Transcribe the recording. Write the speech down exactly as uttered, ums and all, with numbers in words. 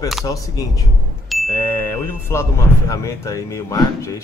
Pessoal, é o seguinte, é, hoje eu vou falar de uma ferramenta e-mail marketing aí.